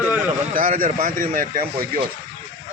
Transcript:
4035માં એક ટેમ્પો ગયો છે.